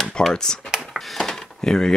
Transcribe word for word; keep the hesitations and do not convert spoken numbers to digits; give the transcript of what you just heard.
Parts. Here we go.